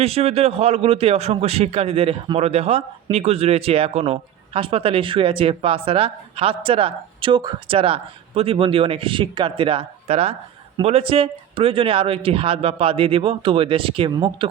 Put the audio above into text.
বিশ্ববিদ্যালয়ের হলগুলোতে অসংখ্য শিক্ষার্থীদের মরদেহ নিখোঁজ রয়েছে এখনও। হাসপাতালে শুয়ে আছে পা ছাড়া, হাত ছাড়া, চোখ ছাড়া প্রতিবন্ধী অনেক শিক্ষার্থীরা। তারা বলেছে, প্রয়োজনে আরও একটি হাত বা পা দিয়ে দিব, তবু দেশকে মুক্ত।